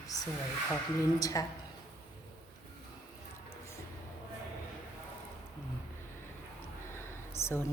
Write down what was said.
สวยพร้อมลิ้นชัก โซน